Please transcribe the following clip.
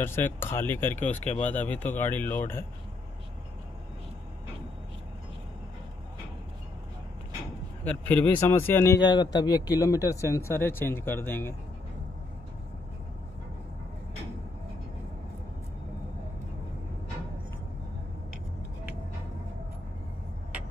से खाली करके उसके बाद अभी तो गाड़ी लोड है। अगर फिर भी समस्या नहीं जाएगा तब ये किलोमीटर सेंसर है, चेंज कर देंगे।